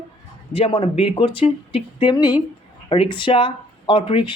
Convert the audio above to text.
যেমন ভিড় করছে, ঠিক তেমনি রিক্সা, অটোরিকশা।